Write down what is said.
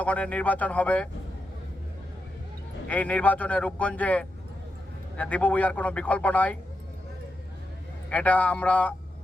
জনগণের নির্বাচন হবে। এই নির্বাচনে রূপগঞ্জে যে দীপু ভূঁইয়ার কোনো বিকল্প নাই, এটা আমরা।